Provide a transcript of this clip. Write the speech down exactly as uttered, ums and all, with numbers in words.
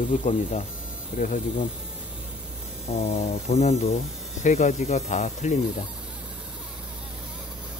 입을 겁니다. 그래서 지금 어, 도면도 세 가지가 다 틀립니다.